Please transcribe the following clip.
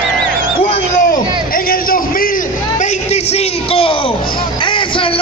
¿Cuándo? En el 2025. Esa es.